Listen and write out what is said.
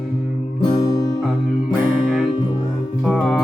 อันแม้นตั๋วข้